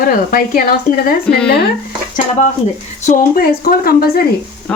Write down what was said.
పైకి ఎలా వస్తుంది కదా స్మెల్, చాలా బాగుంది. సోంపు వేసుకోవాలి కంపల్సరీ.